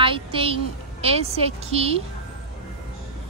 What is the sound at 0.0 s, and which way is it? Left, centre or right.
A woman's voice, centre.